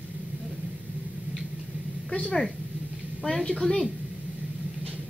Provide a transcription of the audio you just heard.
Christopher, why don't you come in?